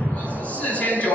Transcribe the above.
4900。